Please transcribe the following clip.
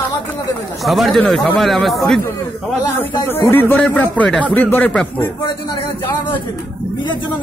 সবার জন্য, সবার আমার সুরিত বরের প্রাপ্য, এটা সুরিত বরের প্রাপ্য। যারা রয়েছে নিজের জন্য।